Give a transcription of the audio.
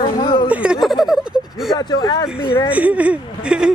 You got your ass beat, Andy.